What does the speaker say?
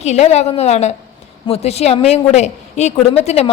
ഇല്ലാതാകുന്നതാണ്. മുത്തശ്ശി അമ്മയും കൂടെ ഈ കുടുംബത്തിന്റെ.